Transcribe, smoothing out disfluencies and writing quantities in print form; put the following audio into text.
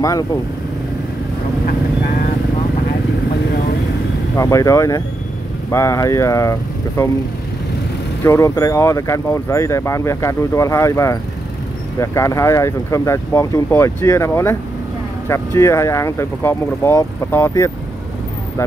បានលោកពូ ក្រុមថវិកាទាំងអស់ប្រហែលជា300 អស់300ណាបាទហើយក៏សូមចូលរួមត្រេកអរទៅកាន់បងស្រីដែលបានវះកាត់រួចរាល់ហើយបាទវះកាត់ហើយហើយសង្ឃឹមថាបងជូនពរឲ្យជាណាបងណាឆាប់ជាហើយអាងទៅប្រកបមុខរបរបន្តទៀត។